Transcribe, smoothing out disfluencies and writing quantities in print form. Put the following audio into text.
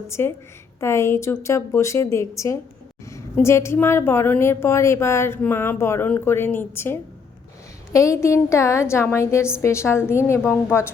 হচ্ছে, তাই চুপচাপ বসে দেখছে। জেঠিমার বরণের পর এবার মা বরণ করে নিচ্ছে। এই দিনটা জামাইদের স্পেশাল দিন এবং বছর।